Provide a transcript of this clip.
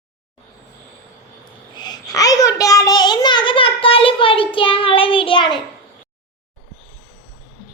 Hi കൂട്ടുകാരെ, ഇന്ന് നമുക്ക് നത്തോലി പൊരിക്കാന്നുള്ള വീഡിയോ ആണ്.